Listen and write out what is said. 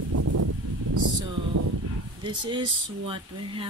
So this is what we have.